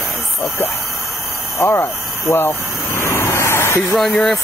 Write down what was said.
Okay. All right. Well, he's run your